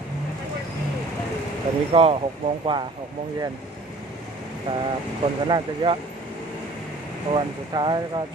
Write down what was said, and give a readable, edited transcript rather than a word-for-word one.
ตอนนี้ก็6 โมงกว่า6 โมงเย็น แต่คนก็น่าจะเยอะ วันสุดท้ายก็